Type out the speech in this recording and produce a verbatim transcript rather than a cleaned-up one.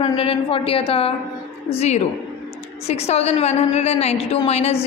hundred and forty आता zero. Six thousand one hundred and ninety two minus.